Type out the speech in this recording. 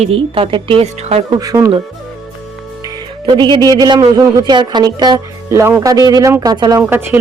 দিই, তাতে টেস্ট হয় খুব সুন্দর। তো এদিকে দিয়ে দিলাম রসুন কুচি আর খানিকটা লঙ্কা দিয়ে দিলাম, কাঁচা লঙ্কা ছিল।